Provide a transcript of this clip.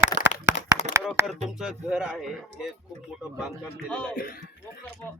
खरोखर तुमचं घर आहे, हे खूप मोठं बांधकाम केलेलं आहे.